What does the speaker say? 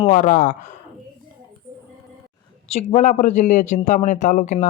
ಸೋಮವಾರ ಚಿಕ್ಕಬಳ್ಳಾಪುರ ಜಿಲ್ಲೆಯ ಚಿಂತಾಮಣಿ ತಾಲೂಕಿನ.